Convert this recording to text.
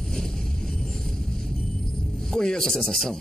Conheço a sensação.